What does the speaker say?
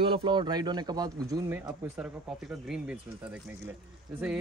ये वाला flower dried होने के बाद जून में आपको इस तरह का कॉफी का ग्रीन बीन्स मिलता है देखने के लिए। जैसे।